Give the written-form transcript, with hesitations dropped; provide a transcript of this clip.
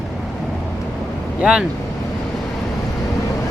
Yan.